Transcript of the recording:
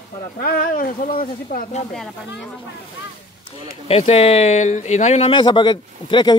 Para atrás, hágase, solo hágase así para atrás. Y no hay una mesa para que... ¿Crees que